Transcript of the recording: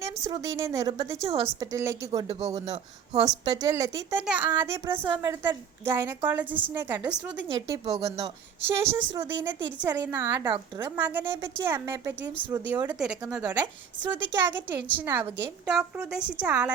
ശ്രുതിനെ നിർബന്ധിച്ച് ഹോസ്പിറ്റലിലേക്ക് കൊണ്ടുപോകുന്നു. ഹോസ്പിറ്റലിലെത്തി തന്റെ ആദ്യ പ്രസവം എടുത്ത ഗൈനക്കോളജിസ്റ്റിനെ കണ്ട് ശ്രുതി ഞെട്ടിപ്പോകുന്നു. ശേഷം ശ്രുതിനെ തിരിച്ചറിയുന്ന ആ ഡോക്ടർ മകനെ പറ്റിയും അമ്മയെപ്പറ്റിയും ശ്രുതിയോട് തിരക്കുന്നതോടെ ശ്രുതിക്കാകെ ടെൻഷൻ ആവുകയും ഡോക്ടർ ഉദ്ദേശിച്ച.